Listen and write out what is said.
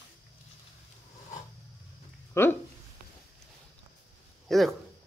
ये देखो।